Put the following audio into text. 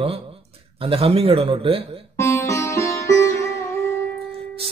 அந்த ஹம்மிங்கோட நோட்டு.